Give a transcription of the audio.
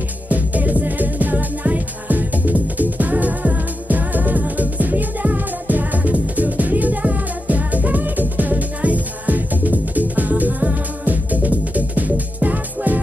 Is in the nighttime. The nighttime. That's where.